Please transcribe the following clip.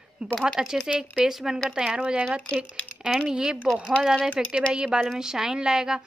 बहुत अच्छे से एक पेस्ट बनकर तैयार हो जाएगा थिक। एंड ये बहुत ज़्यादा इफेक्टिव है, ये बालों में शाइन लाएगा।